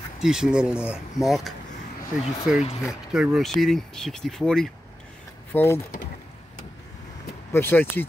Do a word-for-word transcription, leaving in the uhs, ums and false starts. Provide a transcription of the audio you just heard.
Decent little uh, mark. There's your third, uh, third row seating, sixty forty, fold. Left side seat.